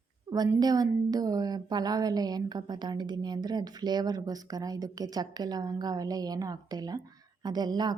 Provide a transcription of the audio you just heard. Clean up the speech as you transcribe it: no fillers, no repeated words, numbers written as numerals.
ಒಂದೇ ಒಂದು ಪಲಾವ್ ಎಲೆ ಏನಕ್ಕಪ್ಪ ತಗೊಂಡಿದ್ದೀನಿ ಅಂದರೆ ಅದು ಫ್ಲೇವರ್ಗೋಸ್ಕರ. ಇದಕ್ಕೆ ಚಕ್ಕೆ ಲವಂಗ ಅವೆಲ್ಲ ಏನೂ ಹಾಕ್ತಾಯಿಲ್ಲ, ಅದೆಲ್ಲ.